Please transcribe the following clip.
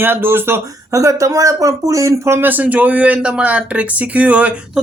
હા દોસ્તો, અગર તમારે પણ પૂરી ઇન્ફોર્મેશન જોવી હોય અને તમારે આ ટ્રીક શીખવી હોય તો.